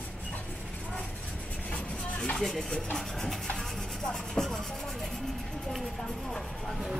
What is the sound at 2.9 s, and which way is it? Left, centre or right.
Rub, centre.